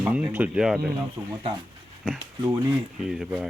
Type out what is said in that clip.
สุดยอดเลย เราสูงมาต่ำรูนี่ ขี่สบาย